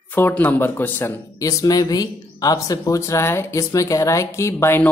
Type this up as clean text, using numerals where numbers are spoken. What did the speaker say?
Fourth number question, इसमें भी आपसे पूछ रहा है, इसमें कह रहा है कि